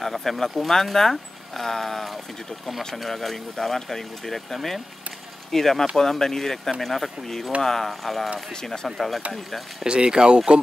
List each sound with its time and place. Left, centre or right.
0.0 s speech: centre
9.8 s speech: right